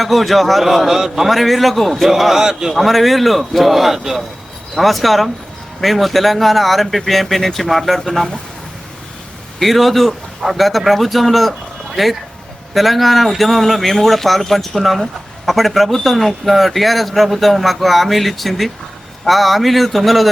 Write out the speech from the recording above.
జోహార్, అమరవీరులకు అమరవీరులు నమస్కారం. మేము తెలంగాణ ఆర్ఎంపీ పిఎంపీ నుంచి మాట్లాడుతున్నాము. ఈరోజు గత ప్రభుత్వంలో తెలంగాణ ఉద్యమంలో మేము కూడా పాలు పంచుకున్నాము. అప్పటి ప్రభుత్వం టీఆర్ఎస్ ప్రభుత్వం మాకు హామీలు ఇచ్చింది. ఆ హామీలు తుంగలో.